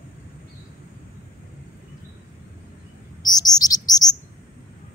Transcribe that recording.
(no speech)